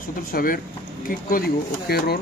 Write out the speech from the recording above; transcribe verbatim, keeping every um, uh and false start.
Nosotros saber qué código o qué error.